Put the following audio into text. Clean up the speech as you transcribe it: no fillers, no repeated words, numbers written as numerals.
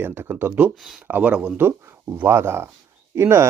ಅಂತಕ್ಕಂಥದ್ದು ಅವರ ಒಂದು ವಾದ. ಇನ್ನು.